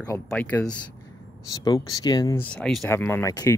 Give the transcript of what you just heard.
They're called Bicas spoke skins. I used to have them on my K.